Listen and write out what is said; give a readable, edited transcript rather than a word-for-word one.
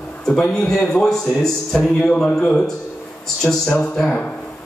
That when you hear voices telling you you're no good, it's just self-doubt.